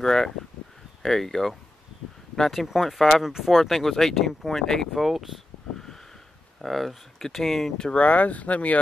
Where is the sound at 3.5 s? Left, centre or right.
Centre.